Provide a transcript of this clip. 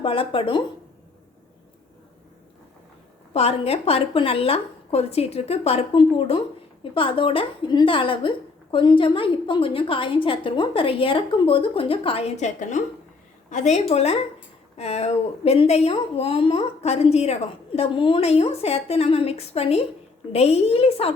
பலப்படும். பாருங்கள், பருப்பு நல்லா கொதிச்சிட்ருக்கு. பருப்பும் பூடும். இப்போ அதோட இந்த அளவு கொஞ்சமாக இப்போ கொஞ்சம் காயம் சேர்த்துருவோம். பிறகு இறக்கும்போது கொஞ்சம் காயம் சேர்க்கணும். அதே போல் வெந்தயம், ஓமம், கருஞ்சீரகம் இந்த மூணையும் சேர்த்து நம்ம மிக்ஸ் பண்ணி டெய்லி.